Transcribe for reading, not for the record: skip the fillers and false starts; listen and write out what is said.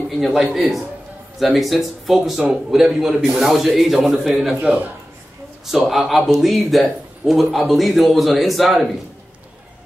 In your life is. Does that make sense? Focus on whatever you want to be. When I was your age, I wanted to play in the NFL. So I believed that I believed in what was on the inside of me.